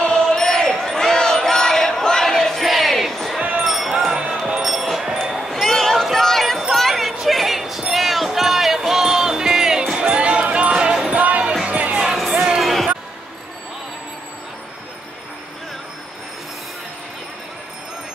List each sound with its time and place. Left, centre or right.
0.0 s a sound: centre
3.6 s music: centre
4.1 s music: right
4.6 s wind chime: centre
5.5 s a sound: centre
7.2 s basketball bounce: centre
7.9 s music: centre
9.9 s a sound: right
10.7 s music: right
11.1 s music: right
12.4 s basketball bounce: centre